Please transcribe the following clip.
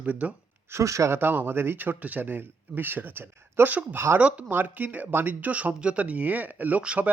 বৃন্দ, সুস্বাগতম আমাদের এই ছোট্ট চ্যানেল বিশ্বের চ্যানেল। দর্শক, ভারত মার্কিন বাণিজ্য সমঝোতা নিয়ে লোকসভায়।